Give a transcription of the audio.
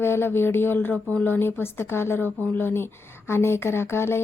వేళ వీడియోల రూపంలోని, పుస్తకాల రూపంలోని అనేక రకాలైన.